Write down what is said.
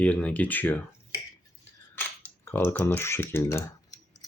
Yerine geçiyor. Kalkanı şu şekilde.